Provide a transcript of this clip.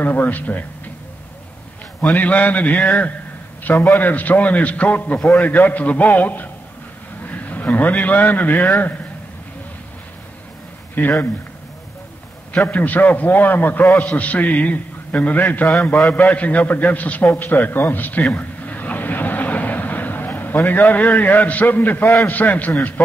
University. When he landed here, somebody had stolen his coat before he got to the boat, and when he landed here, he had kept himself warm across the sea in the daytime by backing up against the smokestack on the steamer. When he got here, he had 75 cents in his pocket.